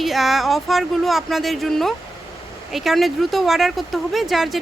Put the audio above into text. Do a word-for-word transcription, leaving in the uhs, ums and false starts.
অফারগুলো আপনাদের জন্য, এই কারণে দ্রুত অর্ডার করতে হবে। যার।